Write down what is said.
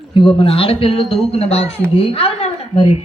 ఇగో మన ఆడపిల్లలు దువ్వుకునే బాక్స్ ఇది. అవునవును. మరి.